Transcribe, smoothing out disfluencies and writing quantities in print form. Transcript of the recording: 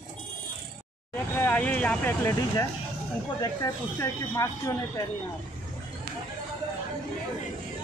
देख रहे हैं, आइए यहाँ पे एक लेडीज है, उनको देखते हैं, पूछते हैं कि मास्क क्यों नहीं पहनी है आप।